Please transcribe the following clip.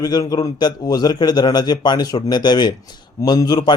करून त्यात वझरखेड धरणाचे पाणी सोडण्यात यावे. मंजूर पाणी.